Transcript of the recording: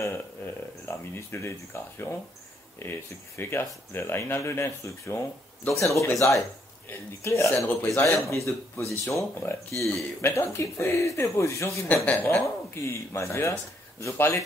La minis de Ledikasion, e seki fer ki lerla inn al donn instriksion. Donk, se enn reprezay. Li kler. Se enn reprezay, enn priz de pozision ki... Mintnan, ki priz de pozision ki mo pran, ki, mo dir, zot pa le